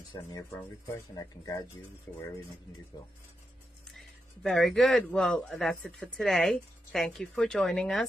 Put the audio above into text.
Send me a friend request and I can guide you to wherever you need to go. Very good. Well, that's it for today. Thank you for joining us.